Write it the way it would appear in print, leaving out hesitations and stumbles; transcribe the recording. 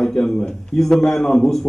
He's the man on whose